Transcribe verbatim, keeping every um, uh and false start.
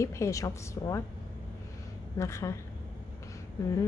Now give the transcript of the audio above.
Page of Swords นะคะ อื